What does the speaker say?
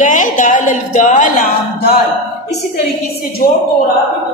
दाल अलिफ दाल लाम दाल। इसी तरीके से जोड़ तोड़ आप।